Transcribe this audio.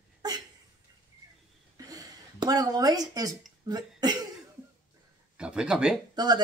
Bueno, como veis, es... Café, café. Tómate.